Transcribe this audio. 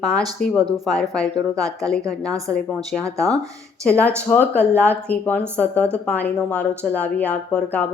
પાંચથી વધુ ફાયર ફાઇટરો તાત્કાલિક ઘટના સ્થળે પહોંચ્યા હતા. છેલ્લા 6 કલાકથી પણ સતત પાણીનો મારો ચલાવી આગ પર કાબુ.